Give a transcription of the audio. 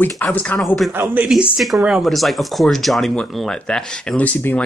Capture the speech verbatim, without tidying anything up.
We, I was kind of hoping, oh, maybe he'd stick around, but it's like, of course, Johnny wouldn't let that. And Lucy being like,